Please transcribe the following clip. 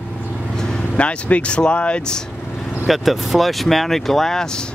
Nice big slides. Got the flush mounted glass.